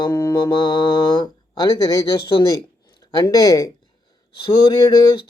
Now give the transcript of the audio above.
మమ అని తెలియజేస్తుంది. అంటే సూర్యుడు.